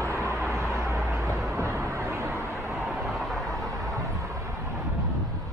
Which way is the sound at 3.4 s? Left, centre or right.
Right.